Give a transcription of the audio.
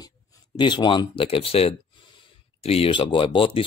This one, like I've said, 3 years ago I bought this.